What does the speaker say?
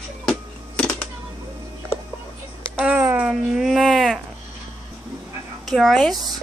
Oh man. Guys.